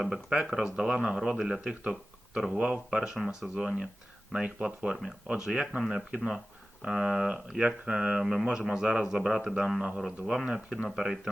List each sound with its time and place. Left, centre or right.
0.0 s speech: centre
4.4 s speech: centre
10.0 s speech: centre